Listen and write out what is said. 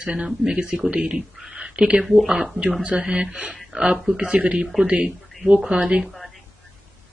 है ना, मैं किसी को दे रही हूँ, ठीक है, वो आप जो सा है आप किसी गरीब को दें, वो खा ले।